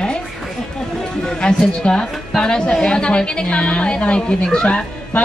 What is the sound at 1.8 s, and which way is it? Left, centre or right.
Speech, left.